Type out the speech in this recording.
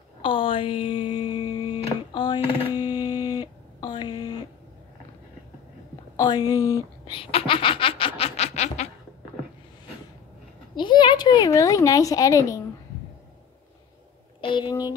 This is actually really nice editing. Aiden, you